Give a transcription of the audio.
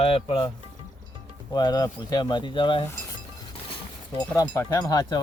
પણ વાયરા પૂછે મરી જવાય. છોકરા ફઠેમ હાચવ.